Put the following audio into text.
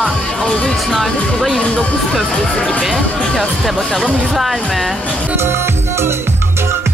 Olduğu için artık bu da 29 köftesi gibi bir köfte, bakalım güzel mi?